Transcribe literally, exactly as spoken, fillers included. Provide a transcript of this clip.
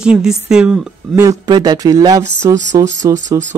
This same milk bread that we love so so so so so.